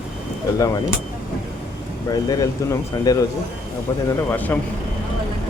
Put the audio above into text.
వెళ్దామని బయలుదేరి వెళ్తున్నాం సండే రోజు. కాకపోతే ఏంటంటే వర్షం.